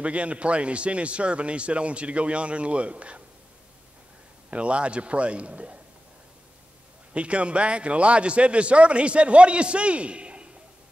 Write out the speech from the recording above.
Began to pray, and he sent his servant, and he said, I want you to go yonder and look. And Elijah prayed. He come back, and Elijah said to his servant, he said, what do you see?